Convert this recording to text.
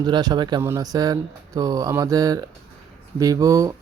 বন্ধুরা, সবাই কেমন আছেন? তো আমাদের ভিভো।